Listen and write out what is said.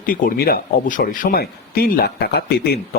কর্মীরা অবসরের সময় 3 লাখ টাকা পেতেন।